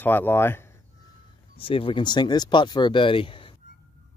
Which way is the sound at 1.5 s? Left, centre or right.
Left.